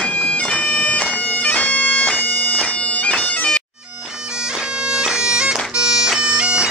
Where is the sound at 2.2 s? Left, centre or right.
Left.